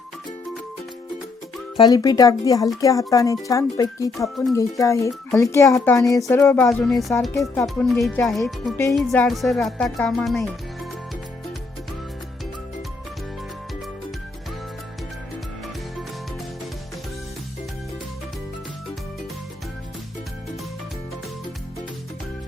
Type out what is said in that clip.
थालीपीठ अगदी हलक्या हाताने छानपैकी थापून घ्यायचे आहेत. हलक्या हाताने सर्व बाजूने सारखेच थापून घ्यायचे आहेत, कुठेही जाडसर राहता कामा नये.